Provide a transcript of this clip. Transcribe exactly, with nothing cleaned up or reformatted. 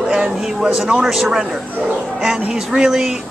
And he was an owner surrender. And he's really